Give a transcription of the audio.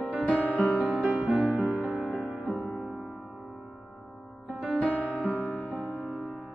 (no speech)